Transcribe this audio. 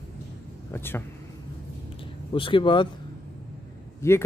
अच्छा, उसके बाद ये।